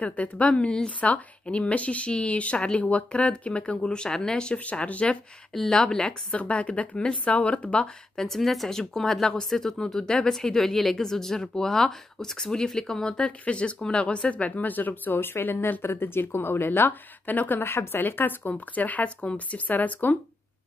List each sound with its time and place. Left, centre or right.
0.0 s speech: left
5.5 s speech: centre
6.3 s speech: left
7.8 s speech: centre; by 20.2 s left